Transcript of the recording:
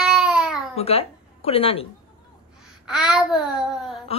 もう一回。これ何？アブ。